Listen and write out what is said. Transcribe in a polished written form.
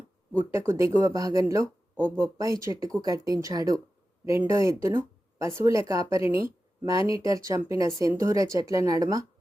గుట్టకు దిగువ భాగంలో ఓ బొప్పాయి చెట్టుకు కట్టించాడు. రెండో ఎద్దును పశువుల కాపరిని మానిటర్ చంపిన సింధూర చెట్ల నడుమ.